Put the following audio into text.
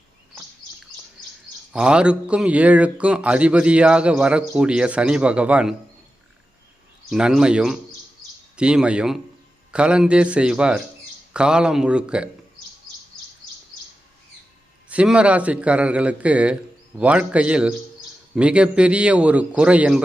6க்கும் 7க்கும் அதிபதியாக வரக்கூடிய சனி பகவான் நன்மையும் தீமையும் கலந்தே செய்வார் காலம் முழுக்க. சிம்ம ராசிக்காரர்களுக்கு வாழ்க்கையில் மிகப்பெரிய ஒரு குறை என்பது.